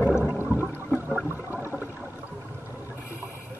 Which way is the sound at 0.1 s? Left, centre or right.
Centre.